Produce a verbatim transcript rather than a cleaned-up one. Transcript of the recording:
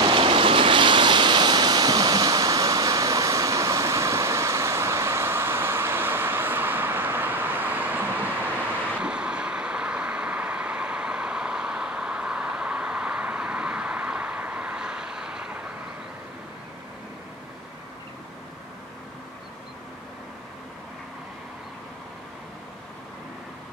(no speech)